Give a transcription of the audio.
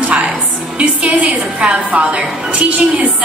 Ties. Nuschese is a proud father, teaching his